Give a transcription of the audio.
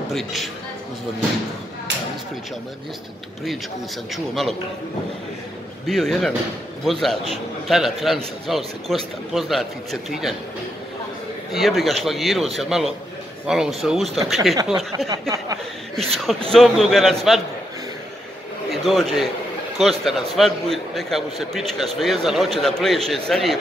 Bridge u Zvorniku. Ja ispričam jednu istinitu priču koju sam čuo malo prije. Bio jedan vozač Tara Transa, zvao se Kosta, poznati Cetinjanin. I jebi ga, šlagirao se malo, malo mu se usta krenulo. I zovnu ga na svadbu. I dođe Kosta na svadbu i neka mu se pička svezala, hoće da pleše sa njim.